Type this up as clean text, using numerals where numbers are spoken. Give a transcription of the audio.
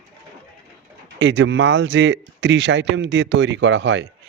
এই যে মাল যে 30 আইটেম দিয়ে তৈরি করা হয়।